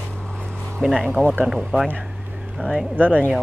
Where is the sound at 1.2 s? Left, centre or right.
Right.